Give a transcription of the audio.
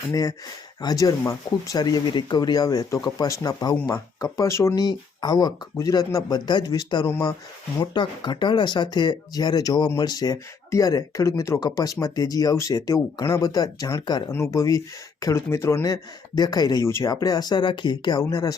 અને હાજરમાં ખૂબ સારી એવી રિકવરી આવે તો કપાસના ભાવમાં કપાસોની આવક ગુજરાતના બધા જ વિસ્તારોમાં મોટા ઘટાડા સાથે જ્યારે જોવા મળશે ત્યારે ખેડૂત મિત્રો, કપાસમાં તેજી આવશે તેવું ઘણા બધા જાણકાર અનુભવી ખેડૂત મિત્રોને દેખાઈ રહ્યું છે. આપણે આશા રાખીએ કે આવનારા